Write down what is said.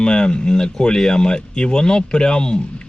коліями, і воно прям.